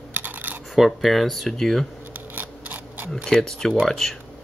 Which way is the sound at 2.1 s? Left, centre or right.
Right.